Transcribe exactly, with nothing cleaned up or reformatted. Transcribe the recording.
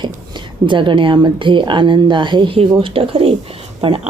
जगण्यामध्ये आनंद आहे ही गोष्ट खरी, पण.